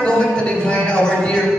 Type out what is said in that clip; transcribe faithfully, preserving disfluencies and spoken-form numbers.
Going to define our dear.